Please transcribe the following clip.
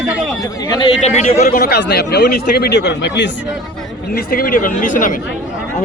এখানে এইটা ভিডিও করে কোনো কাজ নাই, আপনি ওই নিচ থেকে ভিডিও করেন ভাই, প্লিজ নিচ থেকে ভিডিও করেন, নিচে নামেন।